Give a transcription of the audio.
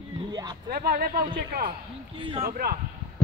Lewa, lewa ucieka! Dobra.